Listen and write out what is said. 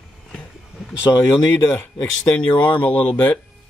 So you'll need to extend your arm a little bit.